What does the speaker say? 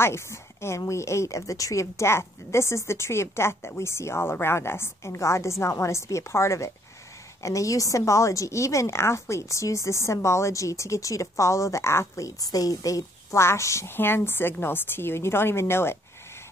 Life, and we ate of the tree of death. This is the tree of death that we see all around us, and God does not want us to be a part of it. And they use symbology. Even athletes use this symbology to get you to follow the athletes. They flash hand signals to you, and you don't even know it.